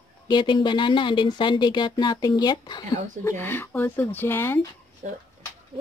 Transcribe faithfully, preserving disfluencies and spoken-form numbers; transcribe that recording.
Getting banana, and then Sunday got nothing yet. And also Jen. Also Jen. So.